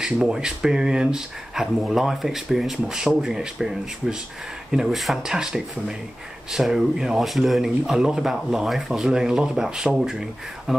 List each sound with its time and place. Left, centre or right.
0.0 s speech: centre